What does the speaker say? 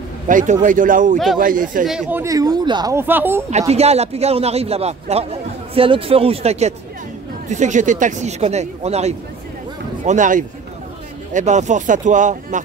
Bah, ils te voient de là-haut, ils te voient. Mais on est où là? On va où? À Pigalle, on arrive là-bas. C'est à l'autre feu rouge, t'inquiète. Tu sais que j'étais taxi, je connais. On arrive. On arrive. Eh ben, force à toi, Martin.